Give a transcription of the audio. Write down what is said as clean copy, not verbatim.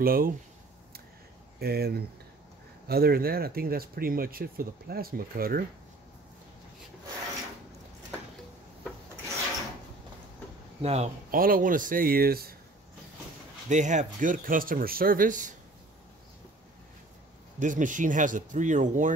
Flow. And other than that, I think that's pretty much it for the plasma cutter. Now, all I want to say is they have good customer service. This machine has a 3-year warranty.